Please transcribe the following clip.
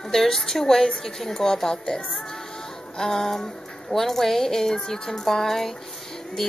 There's two ways you can go about this. One way is you can buy the